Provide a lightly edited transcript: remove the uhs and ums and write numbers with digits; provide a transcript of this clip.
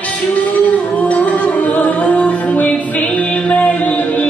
شوف وفي.